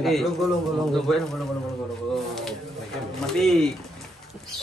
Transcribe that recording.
Lungguh, lungguh, lungguh. Lungguh, lungguh, lungguh, lungguh, lungguh. Mati.